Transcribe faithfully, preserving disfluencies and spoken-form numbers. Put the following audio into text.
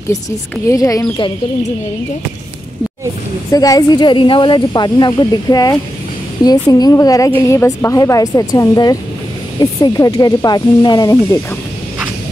किस चीज़ का ये जो है, ये मैकेनिकल इंजीनियरिंग है। सो गाइस, ये जो अरीना वाला डिपार्टमेंट आपको दिख रहा है, ये सिंगिंग वगैरह के लिए बस बाहर बाहर से अच्छा, अंदर इससे घट गया डिपार्टमेंट मैंने नहीं देखा।